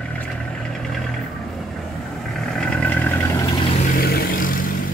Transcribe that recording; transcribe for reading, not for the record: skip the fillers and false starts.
(no speech)